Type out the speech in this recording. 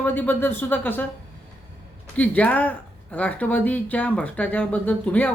राष्ट्रवादीबद्दल सुद्धा कसं की ज्या राष्ट्रवादीच्या भ्रष्टाचाराबद्दल तुम्ही.